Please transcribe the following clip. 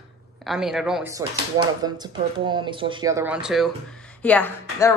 I mean, I'd only switched one of them to purple. Let me switch the other one too. Yeah, there.